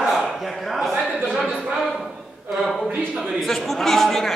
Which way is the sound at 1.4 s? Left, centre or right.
Centre.